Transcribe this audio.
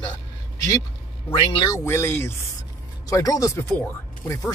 Jeep Wrangler Willys. So I drove this before. When it first